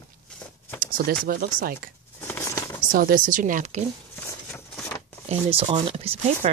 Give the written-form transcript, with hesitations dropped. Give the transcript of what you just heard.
So this is what it looks like. So this is your napkin, and it's on a piece of paper.